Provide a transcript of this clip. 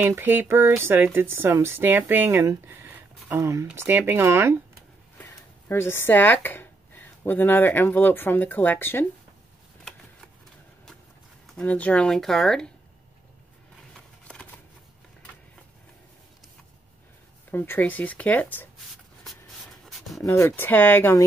Papers that I did some stamping and stamping on. There's a sack with another envelope from the collection and a journaling card from Tracy's Kit. Another tag on the